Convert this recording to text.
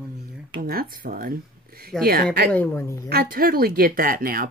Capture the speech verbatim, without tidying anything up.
One year. Well, that's fun. Got yeah, a trampoline I, one year. I totally get that now.